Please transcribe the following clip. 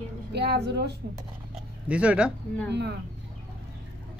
পেঁয়াজ রসুন। দিছো এটা? না। না।